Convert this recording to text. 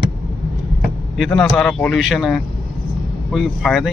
इतना सारा पॉल्यूशन है, कोई फ़ायदा।